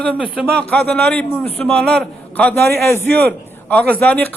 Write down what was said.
Müslüman kadınları, Müslümanlar kadınları eziyor. Ağızlarını.